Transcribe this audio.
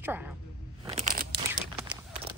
Trial.